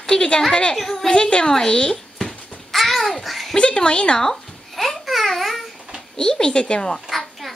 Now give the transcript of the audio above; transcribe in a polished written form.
キキちゃん、これ見せてもいい？見せてもいいの？いい？見せても。